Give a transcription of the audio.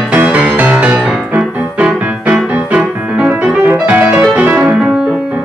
(no speech)